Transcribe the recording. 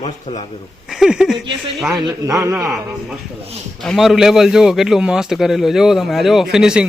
મસ્ત લાગે. કાંઈ ના ના, મસ્ત લાગે. અમારું લેવલ જુઓ કેટલું મસ્ત કરેલું. જુઓ તમે, આ જુઓ ફિનિશિંગ.